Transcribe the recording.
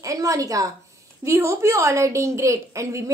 And Monica. We hope you all are doing great and we